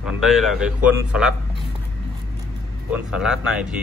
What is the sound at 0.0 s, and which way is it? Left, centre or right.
A man's voice, centre.